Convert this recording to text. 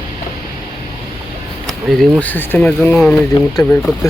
এই রিমোট সিস্টেমের জন্য আমি রিমোটটা বের করতে।